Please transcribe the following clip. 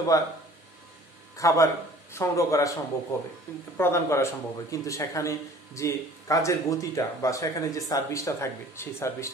বা খাবার সংগ্রহ করা সম্ভব হবে, প্রদান করা সম্ভব হবে, কিন্তু সেখানে যে কাজের গতিটা বা সেখানে যে সার্ভিসটা থাকবে সেই সার্ভিসটা।